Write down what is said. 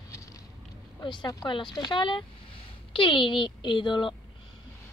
Questa qua è la speciale. Chiellini idolo.